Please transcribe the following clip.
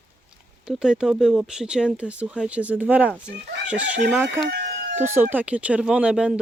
Tutaj to było przycięte, słuchajcie, ze dwa razy przez ślimaka. Tu są takie czerwone, będą.